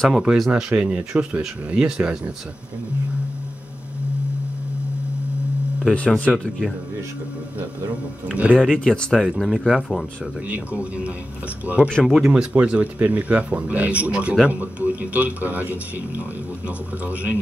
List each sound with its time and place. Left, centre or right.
0.1 s a man's voice: centre
5.9 s speech: centre
6.3 s speech: centre
8.3 s a man's voice: centre
8.5 s speech: centre
10.5 s a man's voice: right
12.0 s speech: centre
12.3 s a man's voice: centre